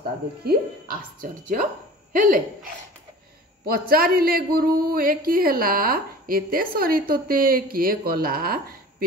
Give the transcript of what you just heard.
ଦେଖି ଆଶ୍ଚର୍ଯ୍ୟ ହେଲେ। ପଚାରିଲେ ଗୁରୁ, ଏ କି ହେଲା, ଏତେ ସରି ତୋତେ କିଏ କଲା?